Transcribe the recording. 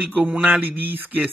Comunali di Ischia e